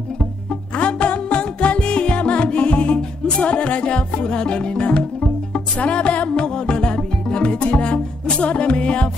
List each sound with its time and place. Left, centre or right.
0.7 s music: left
3.0 s music: centre
3.4 s music: left